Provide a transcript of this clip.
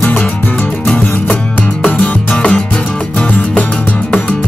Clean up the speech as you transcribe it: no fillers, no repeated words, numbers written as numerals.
(no speech)